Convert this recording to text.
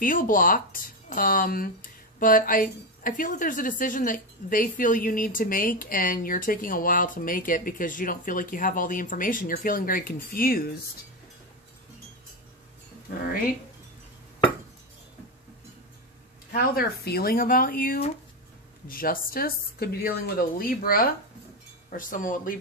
Feel blocked. But I feel that there's a decision that they feel you need to make, and you're taking a while to make it because you don't feel like you have all the information. You're feeling very confused. All right. How they're feeling about you. Justice. Could be dealing with a Libra or someone with Libra.